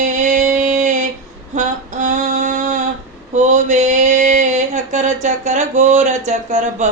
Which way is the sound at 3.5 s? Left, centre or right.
Right.